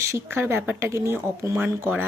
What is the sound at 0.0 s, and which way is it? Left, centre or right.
Speech, right.